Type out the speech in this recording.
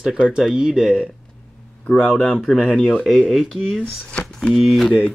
Esta carta ide Groudon Primigenio AX, ide.